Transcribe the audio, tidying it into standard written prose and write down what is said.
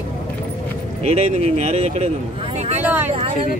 ఏడైంది మీ marriage ఎక్కడైందమ్మా? సిటీలో.